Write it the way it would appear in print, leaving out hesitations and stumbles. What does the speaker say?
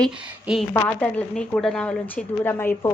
ఈ బాధలన్నీ కూడా నా నుంచి దూరం అయిపో.